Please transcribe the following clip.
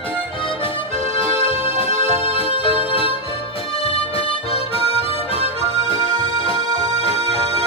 (no speech)